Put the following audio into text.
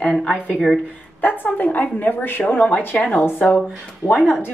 And I figured that's something I've never shown on my channel, so why not do